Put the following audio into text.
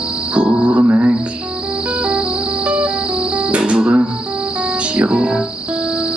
Pauvre mec. Pauvre Pierrot.